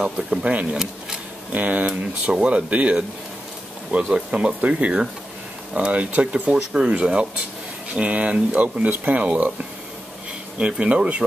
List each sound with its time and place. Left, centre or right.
0.0 s speech: centre
0.5 s speech: right
4.6 s speech: right
6.5 s speech: centre
10.8 s speech: right